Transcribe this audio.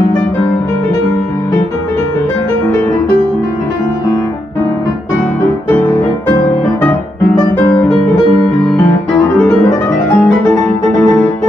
(no speech)